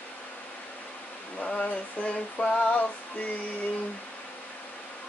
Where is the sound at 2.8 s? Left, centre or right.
Left.